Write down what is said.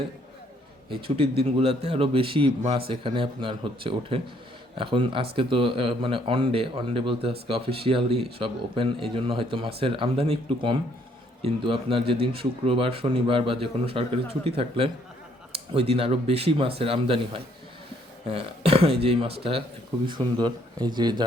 এই ছুটির দিনগুলোতে আরও বেশি মাছ এখানে আপনার হচ্ছে ওঠে। এখন আজকে তো মানে অন ডে বলতে আজকে অফিসিয়ালি সব ওপেন, এই জন্য হয়তো মাছের আমদানি একটু কম। কিন্তু আপনার যেদিন শুক্রবার, শনিবার বা যে কোনো সরকারি ছুটি থাকলে ওই দিন আরও বেশি মাছের আমদানি হয়। এই যে এই মাছটা খুবই সুন্দর, এই যে।